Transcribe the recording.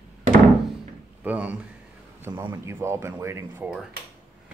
Boom. The moment you've all been waiting for.